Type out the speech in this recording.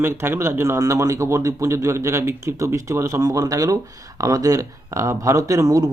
মেঘ থাকলেও তার জন্য আন্দামান নিকোবর দ্বীপপুঞ্জে দু এক জায়গায় বিক্ষিপ্ত বৃষ্টিপাতের সম্ভাবনা থাকলেও আমাদের ভারতের মূল।